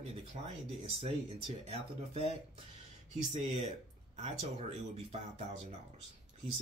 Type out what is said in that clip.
The client didn't say until after the fact. He said, I told her it would be $5,000. He said,